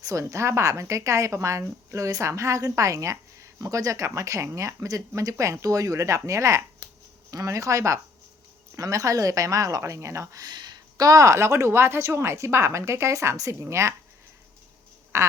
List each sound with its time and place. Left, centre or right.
0.0 s speech: right
10.4 s speech: right
15.1 s speech: right